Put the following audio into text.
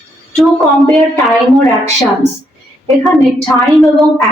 To compare time or actions. এখানে time এবং